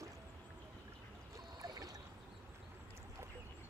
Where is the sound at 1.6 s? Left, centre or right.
Right.